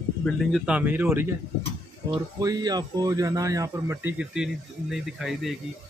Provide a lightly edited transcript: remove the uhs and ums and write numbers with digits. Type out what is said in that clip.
Building जो तामीर हो रही है और कोई आपको जो है ना यहाँ पर मिट्टी गिरती नहीं दिखाई देगी।